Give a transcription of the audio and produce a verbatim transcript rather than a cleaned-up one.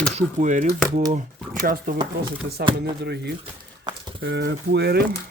Шу пуерів, бо часто ви просите саме недорогі е, пуери.